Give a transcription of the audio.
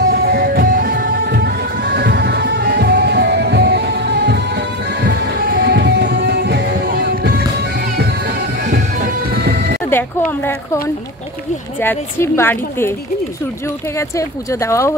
দেখো আমরা এখন যাচ্ছি বাড়িতে, সূর্য উঠে গেছে, পুজো দেওয়াও।